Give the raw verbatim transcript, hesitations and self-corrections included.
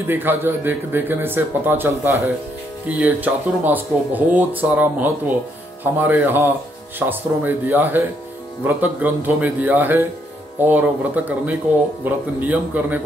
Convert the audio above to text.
देखा जा देख देखने से पता चलता है कि ये चातुर्मास को बहुत सारा महत्व हमारे यहाँ शास्त्रों में दिया है, व्रत ग्रंथों में दिया है और व्रत करने को, व्रत नियम करने को।